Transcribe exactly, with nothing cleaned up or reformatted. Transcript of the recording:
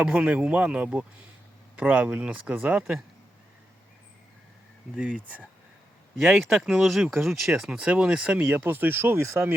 Або не гуманно, або правильно сказати. Дивіться. Я їх так не ложив, кажу чесно, це вони самі. Я просто йшов і сам.